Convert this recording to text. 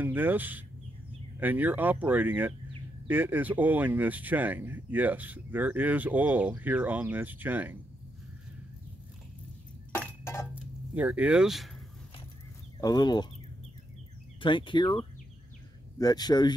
In this, and you're operating it, it is oiling this chain. Yes, there is oil here on this chain. There is a little tank here that shows